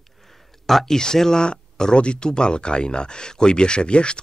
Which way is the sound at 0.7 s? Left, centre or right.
Centre.